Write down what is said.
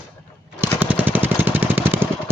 (no speech)